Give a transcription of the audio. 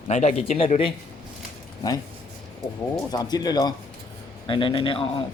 ไหนได้กี่ชิ้นแล้วดูดิ ไหน โอ้โหสามชิ้นเลยเหรอ ไหนไหนไหนไหนเอาเอา